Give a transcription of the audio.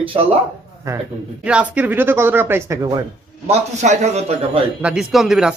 ইনশাল্লাহ। হ্যাঁ, আজকের ভিডিওতে কত টাকা প্রাইস থাকবে বলেন? মাত্র 60,000 টাকা ভাই। না, ডিসকাউন্ট দিবেন।